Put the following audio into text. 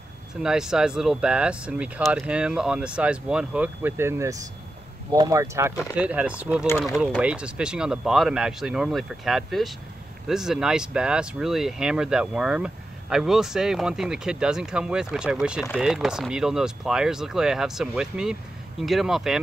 It's a nice size little bass, and we caught him on the size 1 hook within this Walmart tackle kit. Had a swivel and a little weight, just fishing on the bottom actually, normally for catfish. But this is a nice bass, really hammered that worm. I will say one thing the kit doesn't come with, which I wish it did, was some needle nose pliers. Luckily I have some with me. You can get them off Amazon.